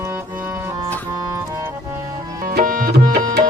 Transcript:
(no speech)